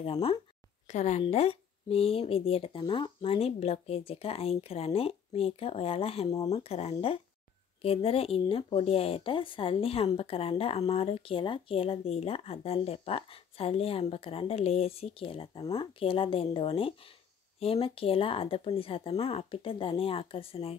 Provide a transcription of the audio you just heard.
ගමන් කරන්න. මේ විදියට තමයි මනි බ්ලොකේජ් එක අයින් කරන්නේ. මේක ඔයාලා හැමෝම කරන්න. ගෙදර ඉන්න පොඩි අයට සල්ලි හම්බ කරන්න අමාරුයි කියලා කියලා දීලා හදන්න එපා. සල්ලි හම්බ කරන්න ලේසි කියලා තමා කියලා දෙන්න ඕනේ. එහෙම කියලා හදපු නිසා තමා අපිට ධනය ආකර්ෂණය.